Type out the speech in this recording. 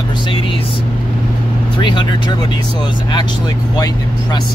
Mercedes 300 turbodiesel is actually quite impressive.